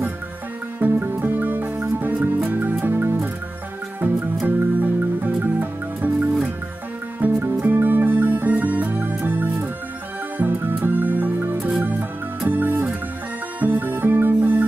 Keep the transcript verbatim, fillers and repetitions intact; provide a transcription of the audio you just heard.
(no speech)